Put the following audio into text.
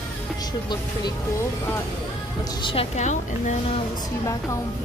Should look pretty cool, but let's check out and then we'll see you back home.